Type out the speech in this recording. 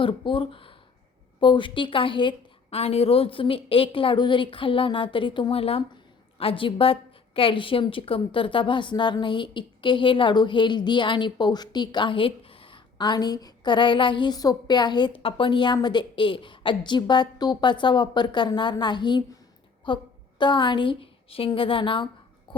भरपूर पौष्टिक आहेत आणि रोज तुम्ही एक लाडू जरी खाल्ला ना तरी तुम्हाला अजिबात कॅल्शियमची कमतरता भासणार नाही. इतके हे लाडू हेल्दी आणि पौष्टिक आहेत आणि करायलाही सोपे आहेत. आपण यामध्ये अजिबात तुपाचा वापर करणार नाही, फक्त आणि शेंगदाणा.